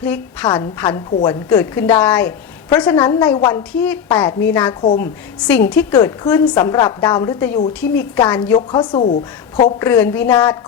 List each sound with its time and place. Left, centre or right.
0.0 s a woman's voice: centre
4.8 s a woman's voice: left
5.7 s a woman's voice: centre